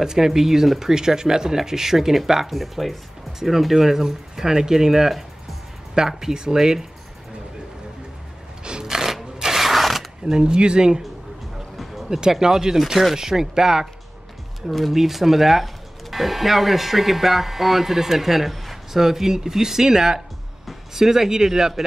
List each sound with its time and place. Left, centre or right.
0.0 s speech: centre
8.8 s a sound: centre
10.2 s speech: right
11.8 s music: centre
12.1 s speech: centre
14.7 s speech: centre